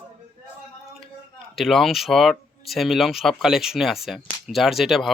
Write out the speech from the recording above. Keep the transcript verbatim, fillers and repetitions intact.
এটি long, short, semi long সব কালেকশনে আছে, যার যেটা ভালো।